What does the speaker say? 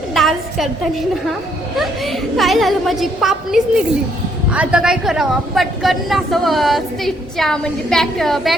Dance करताना ना काय झालं, माझी पापणीच निघली. आता काय करावं? पटकन असं स्टेजच्या म्हणजे बॅक.